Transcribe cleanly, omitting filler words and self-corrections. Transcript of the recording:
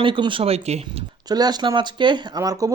আলাইকুম সবাইকে। চলে আসলাম আজকে আমার।